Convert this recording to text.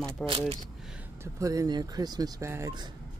My brothers to put in their Christmas bags.